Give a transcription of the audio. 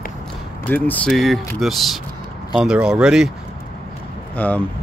Didn't see this on there already.